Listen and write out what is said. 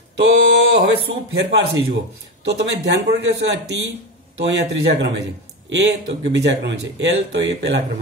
તો હવે શું ફેરફાર છે જુઓ. તો તમે ધ્યાનપૂર્વક જોશો, ટી તો અહીંયા ત્રીજા ક્રમે છે, એ તો કે બીજા ક્રમે છે, એલ તો એ પહેલા ક્રમે.